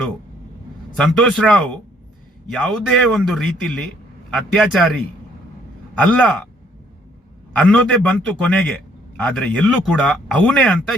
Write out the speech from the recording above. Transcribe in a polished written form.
ಸಂತೋಷ್ ರಾವ್ ಯಾವುದೇ ಒಂದು ರೀತಿಲಿ ಅತ್ಯಾಚಾರಿ ಅಲ್ಲ ಅನ್ನೋದೇ ಬಂತು ಕೊನೆಗೆ. ಆದ್ರೆ ಎಲ್ಲೂ ಕೂಡ ಅವನೇ ಅಂತ.